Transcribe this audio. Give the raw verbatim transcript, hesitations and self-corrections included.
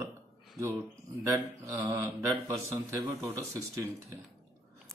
जो dead dead person थे वो टोटल सिक्सटीन थे।